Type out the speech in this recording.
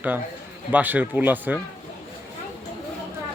একটা বাঁশের পুল আছে।